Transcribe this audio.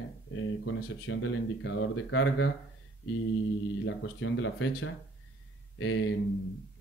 Con excepción del indicador de carga y la cuestión de la fecha.